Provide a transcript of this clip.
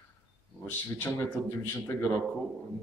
Właściwie ciągnę to od 90 roku.